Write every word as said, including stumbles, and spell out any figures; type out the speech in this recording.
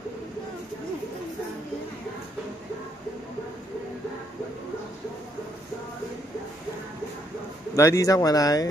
Đây, đi ra ngoài này.